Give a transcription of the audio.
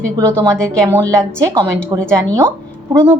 রেসিপিগুলো তোমাদের কেমন লাগছে কমেন্ট করে জানিও। পুরনো।